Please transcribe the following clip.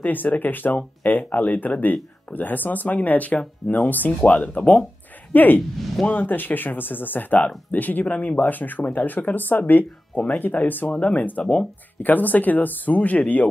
Terceira questão é a letra D, pois a ressonância magnética não se enquadra, tá bom? E aí, quantas questões vocês acertaram? Deixa aqui pra mim embaixo nos comentários que eu quero saber como é que tá aí o seu andamento, tá bom? E caso você queira sugerir